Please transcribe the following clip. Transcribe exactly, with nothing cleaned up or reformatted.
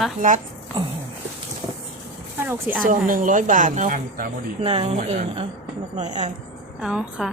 รัฐ ป้านกสีอ่าน ส่วนหนึ่งร้อยบาทเอา อ่านตาบดี นางเออเอานกหน่อยอ่าน เอาค่ะ